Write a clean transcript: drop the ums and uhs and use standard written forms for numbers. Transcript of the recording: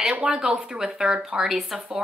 I didn't want to go through a third party, Sephora.